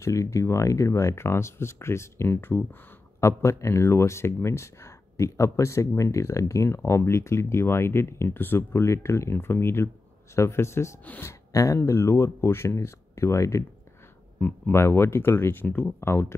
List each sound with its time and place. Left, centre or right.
0.0 s speech: left
11.5 s speech: left